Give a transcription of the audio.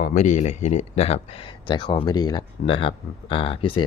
ไม่ดีเลยทีนี้นะครับ ใจคอไม่ดีแล้วนะครับ พิเศษ